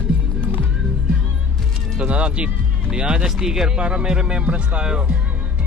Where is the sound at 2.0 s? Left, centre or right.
Right.